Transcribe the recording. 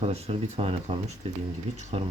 Arkadaşlar bir tane kalmış, dediğim gibi çıkarma.